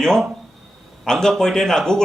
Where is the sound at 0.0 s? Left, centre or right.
Centre.